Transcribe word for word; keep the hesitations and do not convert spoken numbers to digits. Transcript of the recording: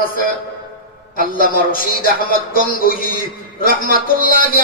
আছে। আল্লামা রশিদ আহমদ গঙ্গুহি রহমাতুল্লাহ।